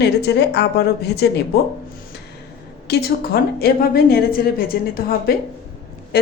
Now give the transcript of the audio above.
নেড়েচেড়ে আবারও ভেজে নেব। কিছুক্ষণ এভাবে নেড়েচেড়ে ভেজে নিতে হবে।